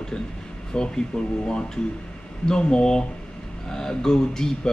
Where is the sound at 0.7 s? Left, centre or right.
Left.